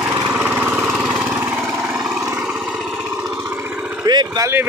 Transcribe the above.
Bib, bali.